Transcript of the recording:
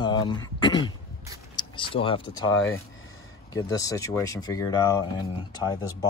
I still have to get this situation figured out and tie this